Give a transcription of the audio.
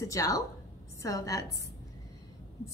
A gel, so that's